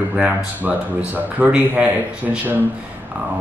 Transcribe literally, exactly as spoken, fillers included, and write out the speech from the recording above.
Grams, but with a curly hair extension. Uh,